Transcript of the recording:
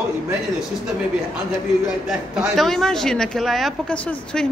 Imagine your sister may be unhappy with you at that time. Então imagina, naquela época sua